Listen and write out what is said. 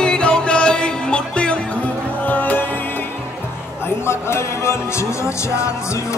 Đâu đây một tiếng cười, ánh mắt ấy vẫn chưa chan dịu.